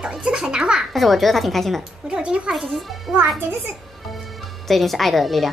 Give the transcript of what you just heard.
真的很难画。但是我觉得他挺开心的。我觉得我今天画的简直，哇，简直是，这已经是爱的力量。